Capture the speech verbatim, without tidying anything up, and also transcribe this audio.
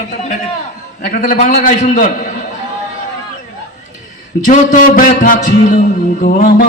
একটা তাহলে বাংলা গাই সুন্দর। যত ব্যথা ছিল গো আমার।